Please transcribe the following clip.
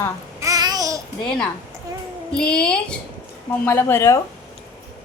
दे ना प्लीज, मम्माला भरव.